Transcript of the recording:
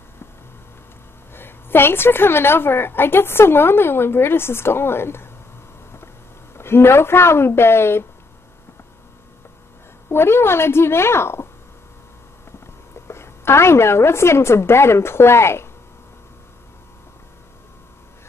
Thanks for coming over. I get so lonely when Brutus is gone. No problem, babe. What do you want to do now? I know. Let's get into bed and play.